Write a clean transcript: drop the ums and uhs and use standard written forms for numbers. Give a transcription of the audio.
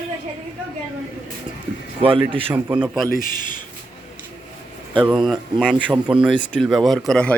Quality সম্পন্ন polish এবং মানসম্পন্ন স্টিল ব্যবহার করা হয়।